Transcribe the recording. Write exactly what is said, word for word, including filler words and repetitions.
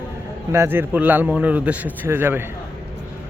নাজিরপুর লালমোহনের উদ্দেশ্যে ছেড়ে যাবে।